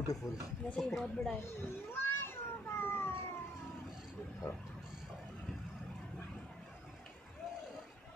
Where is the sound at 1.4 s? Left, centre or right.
Left.